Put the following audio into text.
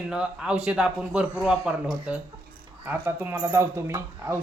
औषध आपण भरपूर वापरलं होतं. आता तुम्हाला दावतो मी.